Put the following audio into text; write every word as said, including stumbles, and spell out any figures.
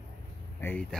Ahí está.